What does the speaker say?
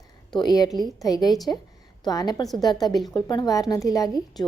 તો એ એટલી થઈ ગઈ છે. તો આને પણ સુધારતા બિલકુલ પણ વાર નથી લાગી. જો.